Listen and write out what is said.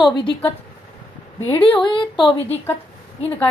तो भी दिक्कत, भीड़ी हुई तो भी दिक्कत। इनका।